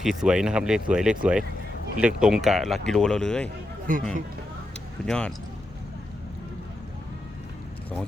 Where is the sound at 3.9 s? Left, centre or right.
Right.